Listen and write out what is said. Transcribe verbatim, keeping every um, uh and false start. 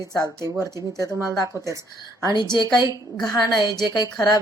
चालते. वरती मी ते तुम्हाला दाखवतेच. आणि जे काही घाण आहे, जे काही खराब.